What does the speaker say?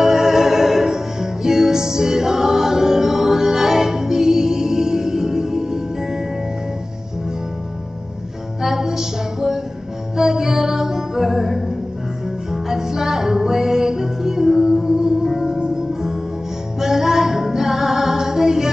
You sit all alone like me. I wish I were a yellow bird. I'd fly away with you. But I am not a